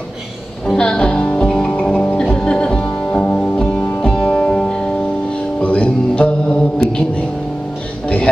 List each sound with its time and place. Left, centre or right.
0.7 s music: centre
5.6 s mantra: left